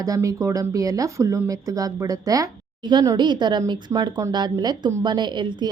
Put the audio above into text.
ಬಾದಾಮಿ ಗೋಡಂಬಿ ಎಲ್ಲ ಫುಲ್ಲು ಮೆತ್ತಗಾಗ್ಬಿಡುತ್ತೆ. ಈಗ ನೋಡಿ, ಈ ಥರ ಮಿಕ್ಸ್ ಮಾಡ್ಕೊಂಡಾದ್ಮೇಲೆ ತುಂಬಾ ಹೆಲ್ತಿ.